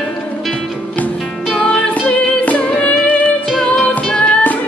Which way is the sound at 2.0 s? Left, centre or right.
Left.